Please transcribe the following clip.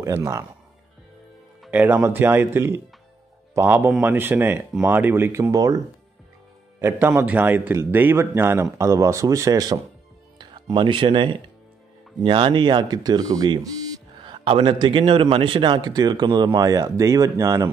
എന്നാണ്. ഏഴാം അധ്യായത്തിൽ പാപം മനുഷ്യനെ മാടി വിളിക്കുമ്പോൾ എട്ടാം അധ്യായത്തിൽ ദൈവജ്ഞാനം അഥവാ സുവിശേഷം മനുഷ്യനെ ജ്ഞാനിയാക്കി തീർക്കുകയും അവനെ തികഞ്ഞ ഒരു മനുഷ്യനാക്കി തീർക്കുന്നതുമായ ദൈവജ്ഞാനം.